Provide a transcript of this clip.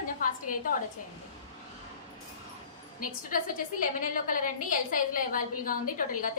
కొంచెం ఫాస్ట్గా అయితే ఆర్డర్ చేయండి. నెక్స్ట్ డ్రెస్ వచ్చేసి lemon yellow colour అండి. ఎల్ సైజ్ లో అవైలబుల్ గా ఉంది. టోటల్ గా.